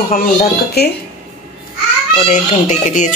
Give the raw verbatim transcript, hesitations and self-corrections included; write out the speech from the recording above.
हम ढक के और एक घंटे के लिए।